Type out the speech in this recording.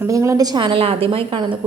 അപ്പോൾ ഞങ്ങളെന്റെ ചാനൽ ആദ്യമായി കാണുന്ന